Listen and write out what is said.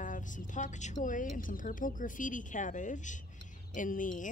Have some pak choi and some purple graffiti cabbage in these.